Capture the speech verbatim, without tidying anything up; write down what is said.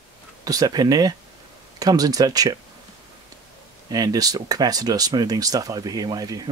Just that pin there comes into that chip, and this little capacitor smoothing stuff over here, what have you.